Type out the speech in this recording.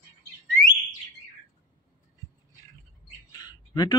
Mithu.